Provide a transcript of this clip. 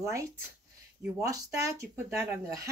Light. You wash that, you put that on the